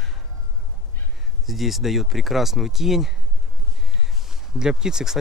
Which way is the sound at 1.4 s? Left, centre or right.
Centre.